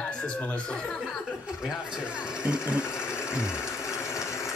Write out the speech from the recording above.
This, Melissa. We have to.